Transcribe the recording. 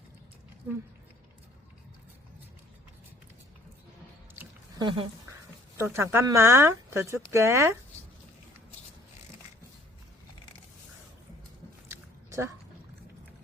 또 잠깐만 더 줄게. 자.